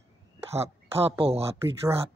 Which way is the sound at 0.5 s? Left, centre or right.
Right.